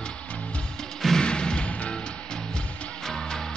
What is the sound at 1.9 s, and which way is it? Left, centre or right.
Music, left.